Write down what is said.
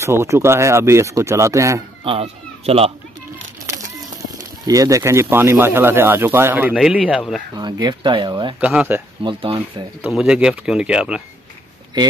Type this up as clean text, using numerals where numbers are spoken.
हो चुका है, अभी इसको चलाते हैं। चला, ये देखें जी पानी माशाल्लाह से आ चुका है। हमारी नहीं ली है आपने? हाँ, गिफ्ट आया हुआ है। कहाँ से? मुल्तान से। तो मुझे गिफ्ट क्यों नहीं किया आपने?